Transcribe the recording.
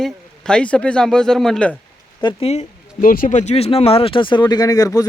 Thai सफेद जांभळ जर म्हटलं तर ती 225नं महाराष्ट्रात सर्व ठिकाणी घरपोच.